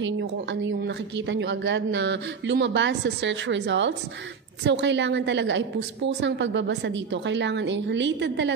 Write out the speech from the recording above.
Nyo kung ano yung nakikita nyo agad na lumabas sa search results. So, kailangan talaga ay puspusang pagbabasa dito. Kailangan ay related talaga.